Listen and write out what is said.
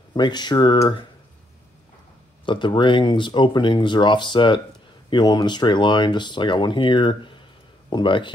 Make sure that the rings, openings are offset. You don't want them in a straight line. Just I got one here, one back